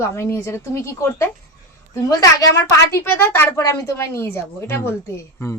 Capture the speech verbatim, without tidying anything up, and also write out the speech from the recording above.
আমায় নিয়ে চলো, তুমি কি করতে? তুমি বলতে আগে আমার পা টিপে দাও, তারপর আমি তোমায় নিয়ে যাবো, এটা বলতে। হুম।